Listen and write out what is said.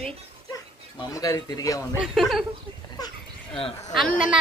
మా అమ్మగారికి తిరిగే ఉంది. అన్నం.